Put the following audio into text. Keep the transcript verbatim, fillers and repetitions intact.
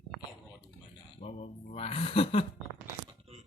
เฝ้ารอดูมานาน ว้าวว้าวว้าว นายบัตเตอร์